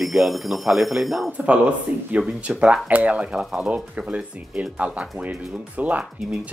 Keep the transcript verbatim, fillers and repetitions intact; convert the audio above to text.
Ligando que não falei, eu falei, não, você falou assim. E eu menti pra ela que ela falou, porque eu falei assim, ele, ela tá com ele junto no celular. E menti.